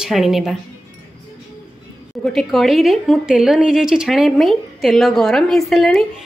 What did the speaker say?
ଛାଣି ନେବା। ଗୋଟେ କଡ଼େଇରେ ମୁଁ ତେଲ ନେଇଯାଇଛି ଛାଣିବା ପାଇଁ। ତେଲ ଗରମ ହେଇସାରିଲାଣି।